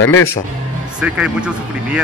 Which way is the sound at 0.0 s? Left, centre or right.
Left.